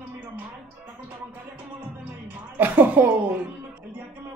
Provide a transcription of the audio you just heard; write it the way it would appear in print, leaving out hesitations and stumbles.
Oh.